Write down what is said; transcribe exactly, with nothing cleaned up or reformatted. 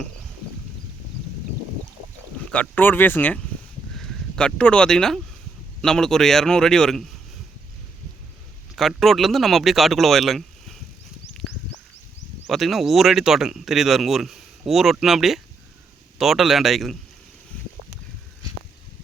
Cut road பேசுங்க. Cut road பார்த்தீங்கன்னா நம்மளுக்கு ஒரு இரநூறு அடி வருங்க. கட் ரோட்லேருந்து நம்ம அப்படியே காட்டுக்குள்ளே போயிடலாங்க. பார்த்திங்கன்னா ஊரடி தோட்டங்க தெரியுது பாருங்க. ஊர் ஊர் ஒட்டினா அப்படியே தோட்டம் லேண்ட் ஆகிக்குதுங்க.